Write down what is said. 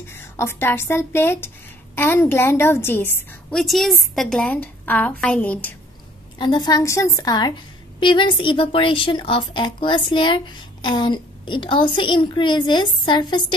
Of tarsal plate and gland of Zeis, which is the gland of eyelid. And the functions are prevents evaporation of aqueous layer, and it also increases surface.